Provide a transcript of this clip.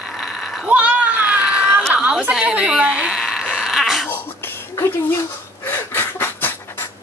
哇！藍色嘅條脷，佢仲要。